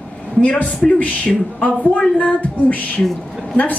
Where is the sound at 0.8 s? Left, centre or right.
Left.